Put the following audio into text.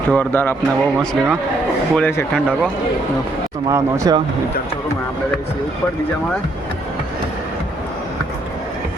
જોરદાર, આપને બહુ મસ્ત લેવા ફૂલ છે, ઠંડક હો. માળનો છે શોરૂમ. આપણે રહીએ છીએ ઉપર બીજા માળે.